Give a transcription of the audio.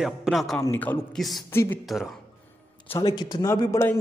अपना काम निकालूं किसी भी तरह, साले कितना भी बड़ा।